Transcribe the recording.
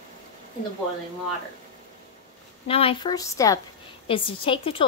in the boiling water. Now my first step is to take the